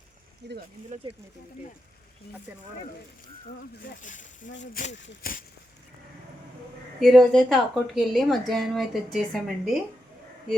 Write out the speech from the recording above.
ఇదిగో ఇందులో చట్నీ తిని అది తినకూడదు. ఈరోజైతే ఆకొట్టుకు వెళ్ళి మధ్యాహ్నం అయితే వచ్చేసామండి.